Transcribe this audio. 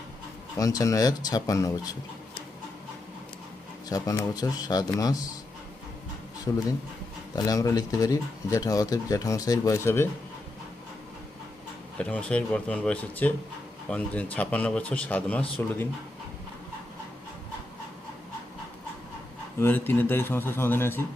55 1 56 বছর, 56 বছর 7 মাস 16 দিন। তাহলে আমরা লিখতে পারি অতএব জ্যাঠামশাইয়ের বয়স হবে, জ্যাঠামশাইয়ের বর্তমান বয়স হচ্ছে 56 বছর 7 মাস 16 দিন। এবারে তিনের দাগের সমস্যার সমাধানে আসি।